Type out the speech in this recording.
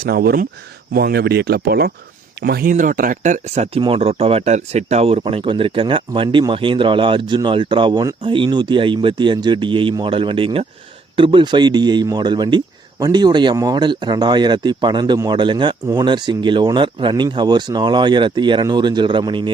வரும். வாங்க வீடியோக்குள்ள போகலாம். மஹேந்திரா டிராக்டர் சக்திமான் ரோட்டோவேட்டர் செட்டாக ஒரு பணிக்கு வந்திருக்காங்க. வண்டி மஹேந்திராவில் அர்ஜுன் ultra 1 555 DI model வண்டிங்க. 555 DI model வண்டி. வண்டியுடைய மாடல் 2012 மாடலுங்க. Owner single owner. Running hours 4200 சில்லற மணி.